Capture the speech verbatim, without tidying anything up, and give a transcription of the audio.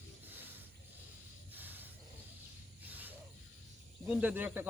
গুনতে দু একটা।